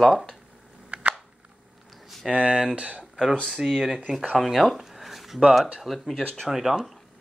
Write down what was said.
Slot, and I don't see anything coming out, but let me just turn it on.